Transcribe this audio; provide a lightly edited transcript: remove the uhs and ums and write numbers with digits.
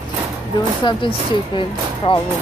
Doing something stupid, probably.